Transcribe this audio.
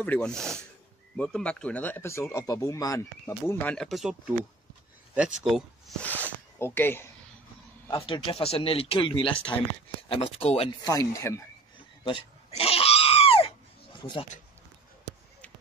Everyone, welcome back to another episode of Baboon Man. Baboon Man episode 2. Let's go. Okay. After Jefferson nearly killed me last time, I must go and find him. But what was that?